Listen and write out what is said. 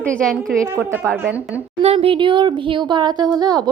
Design create করতে পারবেন। আপনার ভিডিওর ভিউ বাড়াতে হলে।